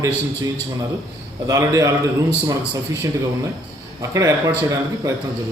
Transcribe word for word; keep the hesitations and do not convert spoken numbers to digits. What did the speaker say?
చూపించమన్నారు. అది already already rooms మనకు సఫిషియెంట్గా ఉన్నాయి. అక్కడ ఏర్పాటు చేయడానికి ప్రయత్నం జరుగుతుంది.